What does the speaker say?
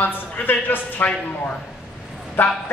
They just tighten more. That